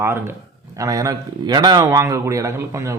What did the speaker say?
பாருங்கள். ஆனால் எனக்கு இடம் வாங்கக்கூடிய இடங்கள் கொஞ்சம்.